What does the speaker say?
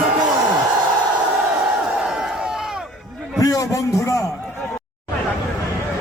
প্রিয় বন্ধুরা।